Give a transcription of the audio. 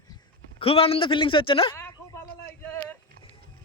খুব আনন্দ ফিলিংস হচ্ছে না? খুব ভালো লাগছে।